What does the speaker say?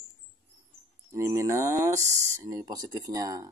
Ini minus, ini positifnya.